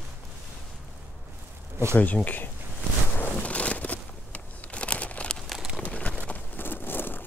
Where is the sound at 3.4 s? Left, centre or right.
Left.